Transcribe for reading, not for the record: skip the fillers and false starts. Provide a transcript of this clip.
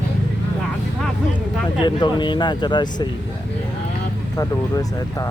35ครึ่ง มาเย็นตรงนี้น่าจะได้สี่ ถ้าดูด้วยสายตา